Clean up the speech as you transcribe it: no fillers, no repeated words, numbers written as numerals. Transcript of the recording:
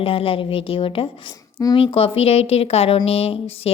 ঢালার ভিডিওটা। আমি কপিরাইটের কারণে।